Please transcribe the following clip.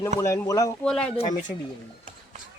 બોલાવીને બોલાવો. બોલાવી દઉં. અમે શું બીએ.